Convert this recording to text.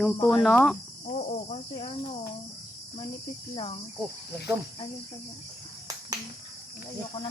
Yung puno? Oo, kasi ano, manipis lang. Oh, langgam. Ayun pa. Ayoko na.